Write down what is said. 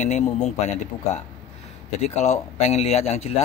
Ini mumpung banyak dibuka. Jadi kalau pengen lihat yang jelas.